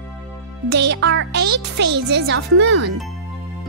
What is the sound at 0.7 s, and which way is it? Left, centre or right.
A child's voice, right.